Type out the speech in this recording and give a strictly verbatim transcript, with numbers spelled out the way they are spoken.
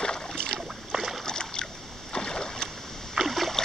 (no speech)